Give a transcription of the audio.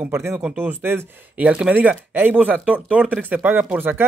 Compartiendo con todos ustedes. Y al que me diga, hey, vos a Tortrix te paga por sacar.